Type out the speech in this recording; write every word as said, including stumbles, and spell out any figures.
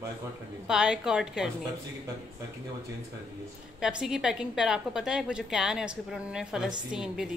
Boycott करनी। Boycott करनी। Pepsi की पैकिंग है, वो चेंज कर दी है। पेप्सी की पैकिंग पर आपको पता है, वो जो कैन है, उसके ऊपर उन्होंने फ़लस्तीन भी।